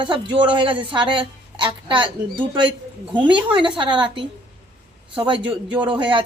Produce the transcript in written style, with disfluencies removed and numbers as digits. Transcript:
সব জোর হয়ে গেছে, 1:30 2টোয় ঘুমই হয় না সারা রাতি, সবাই জোর হয়ে আছে।